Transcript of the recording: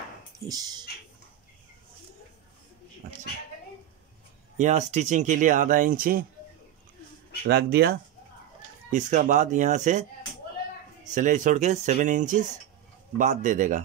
अच्छा, यहाँ स्टिचिंग के लिए आधा इंची रख दिया। इसका बाद यहाँ से सिलाई छोड़ के 7 इंचेस बाद दे देगा।